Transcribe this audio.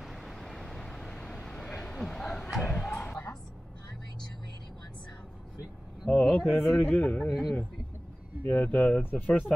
Highway 281 South. Oh, okay, very good, very good. Yeah, it's the first time.